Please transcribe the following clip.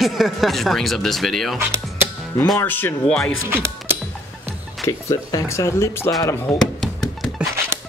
He just brings up this video. Martian wife. Kick flip backside lip slide. I'm holding.